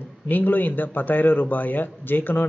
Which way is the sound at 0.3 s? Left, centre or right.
Left.